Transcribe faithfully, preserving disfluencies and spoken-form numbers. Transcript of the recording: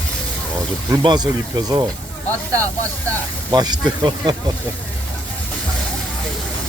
어, 저 불맛을 입혀서 맛있다, 맛있다. 맛있대요.